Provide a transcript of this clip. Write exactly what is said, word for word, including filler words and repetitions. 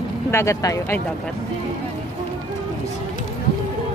Dagat tayo. Ay, dagat.